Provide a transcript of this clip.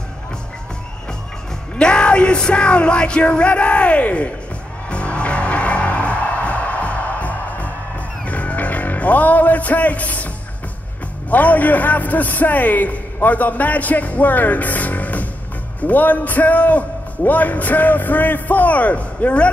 Now you sound like you're ready. All it takes, all you have to say are the magic words. 1, 2, 1, 2, 3, 4. You ready?